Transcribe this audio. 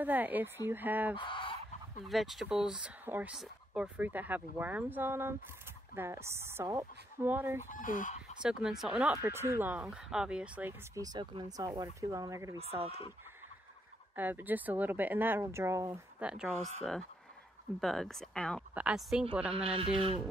That if you have vegetables or fruit that have worms on them, that salt water, you can soak them in salt. Well, not for too long, obviously, because if you soak them in salt water too long, they're going to be salty. But just a little bit, and that draws the bugs out. But I think what I'm going to do